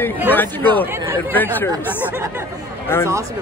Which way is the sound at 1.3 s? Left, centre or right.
Centre.